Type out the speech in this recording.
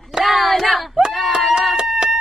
لانا.